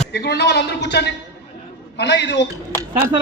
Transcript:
ఇక్కడ ఉన్న వాళ్ళందరూ కూర్చోండి అన్న. ఇది.